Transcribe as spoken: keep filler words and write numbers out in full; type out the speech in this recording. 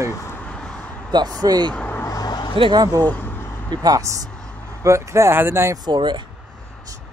That three kilogram ball be passed. But Claire had a name for it.